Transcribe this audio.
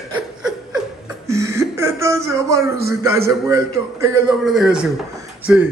Entonces vamos a resucitar ese muerto en el nombre de Jesús. Sí.